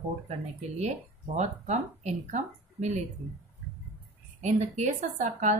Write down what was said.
Support करने के लिए बहुत कम इनकम मिली थी। In the case of Sakal,